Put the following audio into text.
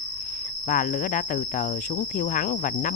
Và lửa đã từ trời xuống thiêu hắn và năm.